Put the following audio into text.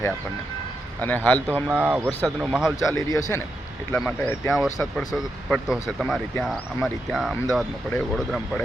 આપણને. અને હાલ તો હમણાં વરસાદનો માહોલ ચાલી રહ્યો છે ને, એટલા માટે ત્યાં વરસાદ પડતો હશે તમારી ત્યાં, અમારી ત્યાં અમદાવાદમાં પડે, વડોદરામાં પડે.